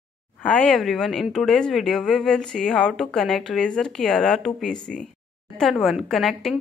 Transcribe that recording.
Hi everyone, in today's video we will see how to connect Razer Kiyo to PC. Method 1. Connecting